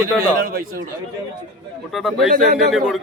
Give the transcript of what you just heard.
പൈസ എണ്ണി കൊടുക്കും.